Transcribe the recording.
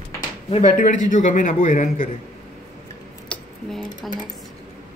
મને બેટરી વાળી ચીજો ગમે ના, બહુ હેરાન કરે. મેં કલર્સ.